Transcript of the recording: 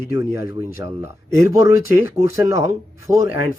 Video নিয়ে আসবো ইনশাআল্লাহ। এরপর রয়েছে কোশ্চেন নং 4 অ্যান্ড।